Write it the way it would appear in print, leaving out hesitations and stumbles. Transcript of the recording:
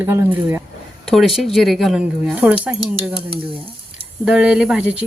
घालून घेऊया. थोडेसे जिरे घालून घेऊया. थोडासा हिंग घालून घेऊया. दळलेली भाजीची.